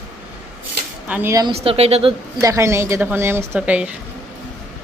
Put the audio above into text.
আর নিরামিষ তরকারিটা তো দেখাই নাই, যে দেখো নিরামিষ তরকারি।